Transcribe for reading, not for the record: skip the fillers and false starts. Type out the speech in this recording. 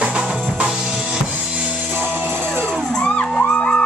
(no speech)